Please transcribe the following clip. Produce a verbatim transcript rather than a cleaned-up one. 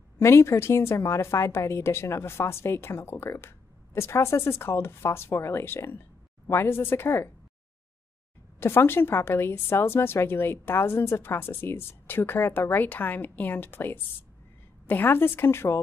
Many proteins are modified by the addition of a phosphate chemical group. This process is called phosphorylation. Why does this occur? To function properly, cells must regulate thousands of processes to occur at the right time and place. They have this control.